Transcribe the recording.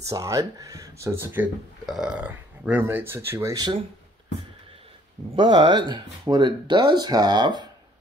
Side, so it's a good roommate situation. But what it does have